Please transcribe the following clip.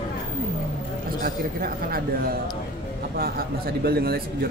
Mas, kira-kira akan ada apa Mas Adibal dengan Lesti Kejora?